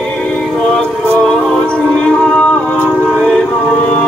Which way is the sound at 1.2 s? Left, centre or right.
Centre.